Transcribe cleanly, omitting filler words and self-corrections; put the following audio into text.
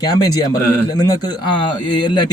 Campaign ചെയ്യാൻ പറഞ്ഞു. നിങ്ങൾക്ക് എല്ലാ.